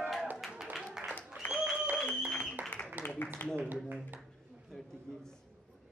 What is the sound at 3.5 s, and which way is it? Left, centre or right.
Speech, right.